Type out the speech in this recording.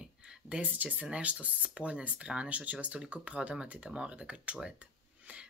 Desit će se nešto s spoljne strane što će vas toliko prodrmati da mora da ga čujete.